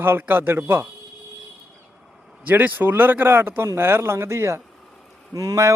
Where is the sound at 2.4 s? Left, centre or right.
Right.